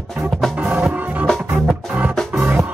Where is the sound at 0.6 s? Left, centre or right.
Right.